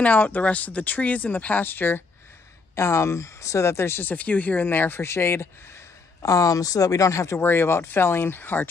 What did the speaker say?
Out the rest of the trees in the pasture so that there's just a few here and there for shade, so that we don't have to worry about felling our